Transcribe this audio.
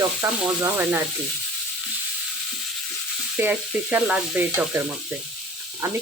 টকটা মজা হয় না আর কি। পেঁয়াজ পিসা লাগবে এই টকের মধ্যে। আমি।